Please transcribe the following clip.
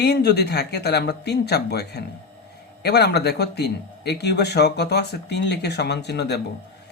3 যদি থাকে তাহলে আমরা 3 চাপবো এখানে। এবার আমরা দেখো 3, এ কিউবের সহগ কত আছে? 3 লিখে সমান চিহ্ন দেব।